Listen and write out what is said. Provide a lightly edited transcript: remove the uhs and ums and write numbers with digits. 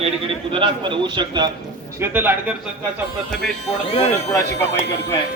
या ठिकाणी पुनरागमन होऊ शकतं. श्रीदत्त लाडघर संघाचा प्रथमेश बोनस गुणाची कमाई करतोय.